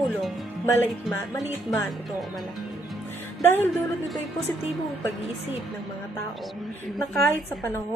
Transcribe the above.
Maliit man ito o malaki. Dahil dulot nito ay positibong pag-iisip ng mga tao na kahit sa panahon.